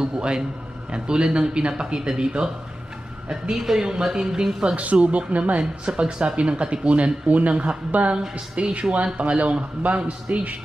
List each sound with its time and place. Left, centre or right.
0.0 s a woman's voice: right
4.7 s a man's voice: right
5.6 s a man's voice: right
10.3 s a man's voice: right